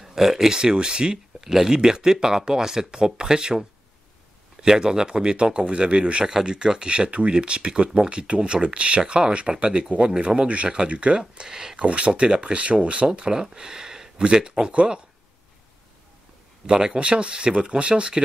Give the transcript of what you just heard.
Et c'est aussi la liberté par rapport à cette propre pression. C'est-à-dire que dans un premier temps, quand vous avez le chakra du cœur qui chatouille, les petits picotements qui tournent sur le petit chakra, hein, je ne parle pas des couronnes, mais vraiment du chakra du cœur, quand vous sentez la pression au centre, là, vous êtes encore dans la conscience. C'est votre conscience qui